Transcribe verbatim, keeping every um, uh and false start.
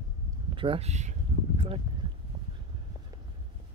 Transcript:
Trash, looks like.